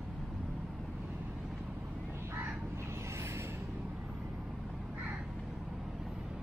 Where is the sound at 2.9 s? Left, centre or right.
Right.